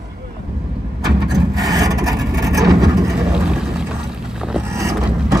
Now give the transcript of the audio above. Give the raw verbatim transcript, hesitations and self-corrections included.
(no speech)